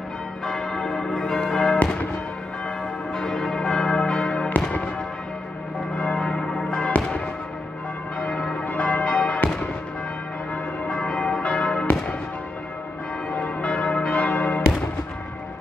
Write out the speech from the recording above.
(no speech)